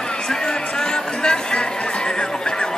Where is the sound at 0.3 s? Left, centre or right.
Centre.